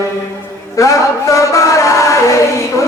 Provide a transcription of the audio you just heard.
রক্ত করা এই।